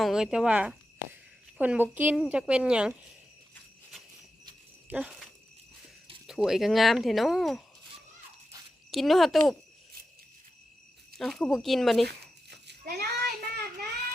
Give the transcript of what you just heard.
องเอ้ย แต่ว่าเพิ่นบ่กิน จักเป็นหยัง อ่ะ ถ้วยก็งามแท้เนาะ กินดูหาตูบ เอ้า คือบ่กินบัดนี้ ละน้อยมาอาบน้